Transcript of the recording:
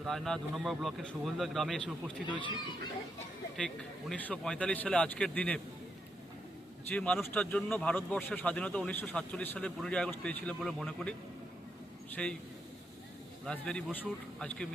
রায়না 2 নম্বর ব্লকের সুবলদা গ্রামে এসে উপস্থিত হয়েছি। ঠিক 1945 সালে আজকের দিনে যে মানুষটার জন্য ভারতবর্ষের স্বাধীনতা 1947 সালে 15ই আগস্ট পেয়েছিল বলে মনে করি, সেই রাসবিহারী বসুর আজকে।